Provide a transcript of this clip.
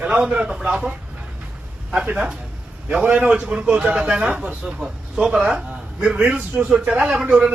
ఎలా ఉందిరా తమ్ముడు ఆఫర్? హ్యాపీనా? ఎవరైనా వచ్చి కొనుక్కోవచ్చా పెద్ద? Super super. సూపరా? మీరు రీల్స్ చూసి వచ్చారా లేకుంటే ఎవరైనా?